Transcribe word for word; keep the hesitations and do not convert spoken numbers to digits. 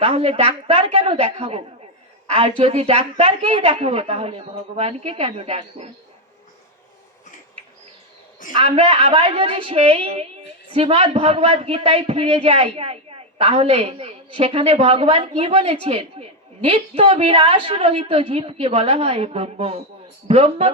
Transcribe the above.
তাহলে ডাক্তার কেন দেখাবো? আর যদি ডাক্তারকেই দেখাবো, তাহলে ভগবানকে কেন ডাকবো? আমরা আবার যদি সেই শ্রীমদ্ ভগবত গীতায় ফিরে যাই, তাহলে সেখানে ভগবান কি বলেছেন? নিত্য বিনাশ রহিত জীবকে বলা হয় ব্রহ্ম। ব্রহ্ম।